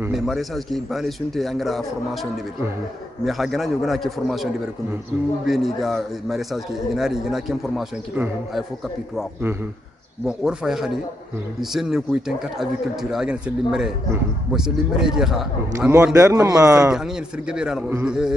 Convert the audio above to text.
Mais maraîchage ke bane sunte angara formation de beri. Mais xa gana ɲo gana ke formation de beri kundu. Ku be ni ga maraîchage ke, i gana ri, i gana ken formation kita. Ay fo kapi tuwa. Bon, or fay xadi, jeune ni ku i tenkat aviculture, a gana selli mere. Bon, selli mere ke xa, moderne ma. An ŋa serge be ran ko,